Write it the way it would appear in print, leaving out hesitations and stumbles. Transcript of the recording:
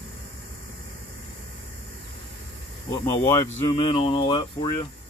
Let my wife zoom in on all that for you.